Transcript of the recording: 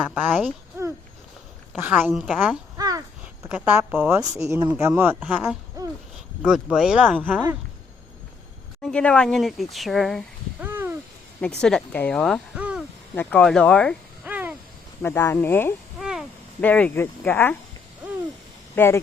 Tinapay? Kakain ka? Pagkatapos, iinom gamot, ha? Good boy lang, ha? Anong ginawa niyo ni teacher? Nagsulat kayo? Nag-color? Madami? Very good ka? Very